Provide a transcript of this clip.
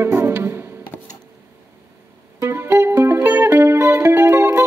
(no speech)